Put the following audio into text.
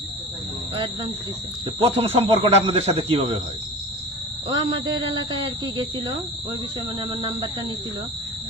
ও advance দিছে। তো প্রথম সম্পর্কটা আপনাদের সাথে কিভাবে হয়? ও আমাদের এলাকায় আর কি গেছিল, ওই বিষয়ে মানে আমার নাম্বারটা নিছিল।